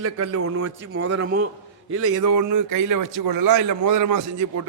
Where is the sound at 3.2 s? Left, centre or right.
Right.